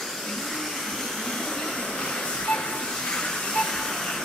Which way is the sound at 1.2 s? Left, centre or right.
Centre.